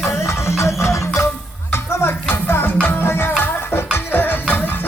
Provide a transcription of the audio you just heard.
எழுச்சிய தங்கம் நமக்கு தாம்பாளைய ஆட்டத்திலே.